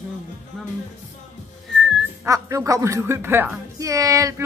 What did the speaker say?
Ah, nu kommer Louis Bør. Hjælp.